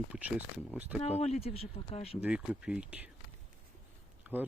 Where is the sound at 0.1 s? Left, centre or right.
Centre.